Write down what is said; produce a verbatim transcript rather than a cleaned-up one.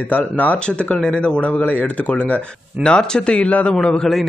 நார்ச்சத்துக்கள் நிறைந்த உணவுகளை எடுத்துக்கொள்ளுங்க. நார்ச்சத்து இல்லாத உணவுகளை.